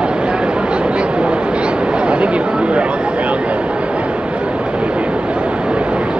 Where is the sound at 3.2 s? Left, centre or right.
Right.